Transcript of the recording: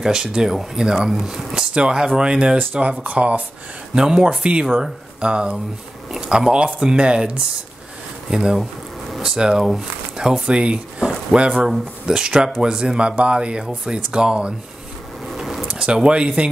I should do? You know, I'm still have a runny nose, still have a cough, no more fever. I'm off the meds, you know, so hopefully whatever the strep was in my body, hopefully it's gone. So what do you think?